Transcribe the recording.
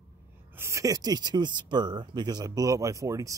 50 tooth spur because I blew up my 46.